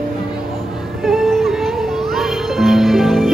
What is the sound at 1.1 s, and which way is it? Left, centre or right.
Music, centre.